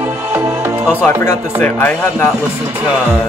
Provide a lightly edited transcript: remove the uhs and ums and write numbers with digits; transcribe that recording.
Also, I forgot to say, I have not listened to